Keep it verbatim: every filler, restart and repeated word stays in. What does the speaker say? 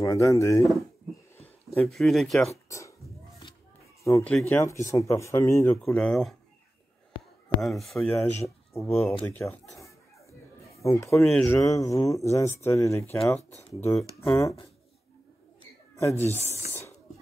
D'un dé. Et puis les cartes. Donc les cartes qui sont par famille de couleurs. Hein, le feuillage au bord des cartes. Donc premier jeu, vous installez les cartes de un à dix.